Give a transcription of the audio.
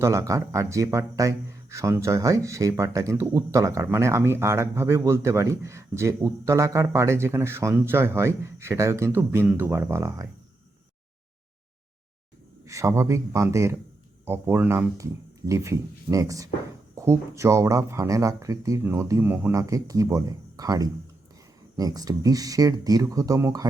উত্তলাকার, আর যে পাড়টায় সঞ্চয় হয় সেই পাড়টা কিন্তু উত্তলাকার। মানে আমি আর একভাবে বলতে পারি যে উত্তলাকার পাড়ে যেখানে সঞ্চয় হয় সেটাও কিন্তু বিন্দুবাড় বলা হয়। স্বাভাবিক বাঁধের অপর নাম কি? লিফি। নেক্সট, খুব চওড়া ফানেল আকৃতির নদী মোহনাকে কি বলে? খাঁড়ি। নেক্সট, বিশ্বের দীর্ঘতম খাঁড়ি।